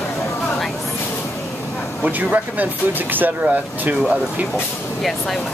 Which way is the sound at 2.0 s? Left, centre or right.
Right.